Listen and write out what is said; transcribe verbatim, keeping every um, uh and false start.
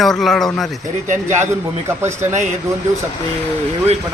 लढवणार आहे? तरी त्यांची अजून भूमिका स्पष्ट नाही आहे. दोन दिवसात ते हे होईल पण.